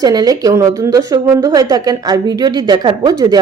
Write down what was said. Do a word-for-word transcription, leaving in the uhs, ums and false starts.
চ্যানেলে কেউ নতুন দর্শক বন্ধু হয়ে থাকেন আর ভিডিওটি দেখার পর যদি